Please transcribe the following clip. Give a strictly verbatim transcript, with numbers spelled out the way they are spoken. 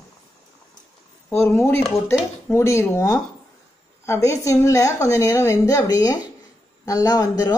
ஒரு மூடி போட்டு மூடிடுவோம். அப்படியே சிம்மில் கொஞ்சம் நேரம் வெந்து அப்படியே நல்லா வந்துடும்.